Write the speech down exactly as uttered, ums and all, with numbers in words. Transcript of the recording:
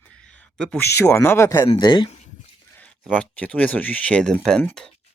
Wypuściła nowe pędy. Zobaczcie, tu jest oczywiście jeden pęd.